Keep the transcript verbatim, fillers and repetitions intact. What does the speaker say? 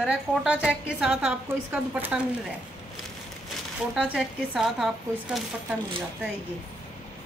है। कोटा चेक के साथ आपको इसका दुपट्टा मिल रहा है, कोटा चेक के साथ आपको इसका दुपट्टा मिल जाता है ये।